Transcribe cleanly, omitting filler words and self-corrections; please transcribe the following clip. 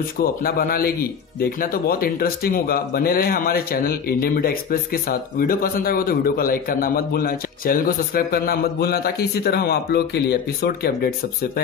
को अपना बना लेगी? देखना तो बहुत इंटरेस्टिंग होगा। बने रहे हमारे channel Indian media express के साथ। वीडियो पसंद आएगा तो वीडियो को लाइक करना मत भूलना, चैनल को सब्सक्राइब करना मत भूलना, ताकि इसी तरह हम आप लोग के लिए एपिसोड के अपडेट सबसे पहले।